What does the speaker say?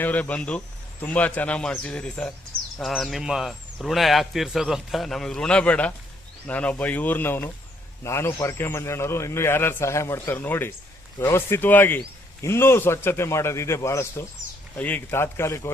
ಅವರೇ ಬಂದು ತುಂಬ ಚೆನ್ನಾಗಿ ಮಾಡ್ಸಿದ್ದೀರಿ ಸರ್. ನಿಮ್ಮ ಋಣ ಯಾಕೆ ತೀರ್ಸೋದು ಅಂತ. ನಮಗೆ ಋಣ ಬೇಡ, ನಾನೊಬ್ಬ ಈ ಊರಿನವನು, ನಾನು ಪರಕೆ ಮಂಜಣ್ಣವರು, ಇನ್ನೂ ಯಾರ್ಯಾರು ಸಹಾಯ ಮಾಡ್ತಾರೆ ನೋಡಿ. ವ್ಯವಸ್ಥಿತವಾಗಿ ಇನ್ನೂ ಸ್ವಚ್ಛತೆ ಮಾಡೋದಿದೆ ಭಾಳಷ್ಟು. ಈಗ ತಾತ್ಕಾಲಿಕವಾಗಿ.